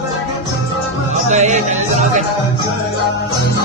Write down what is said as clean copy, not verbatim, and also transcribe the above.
Okay.